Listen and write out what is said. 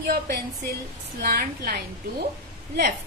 Your pencil slant line to left.